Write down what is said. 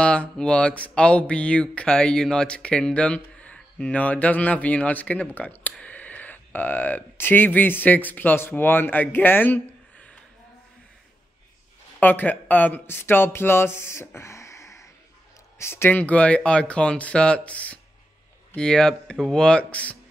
Works. LBUK, United Kingdom. No, it doesn't have a United Kingdom. Okay. TV6 plus 1 again. Okay, Star Plus. Stingray icon sets. Yep, it works.